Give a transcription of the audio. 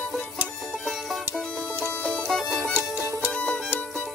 (no speech)